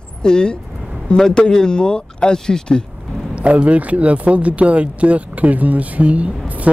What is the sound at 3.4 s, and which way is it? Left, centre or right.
Speech, right.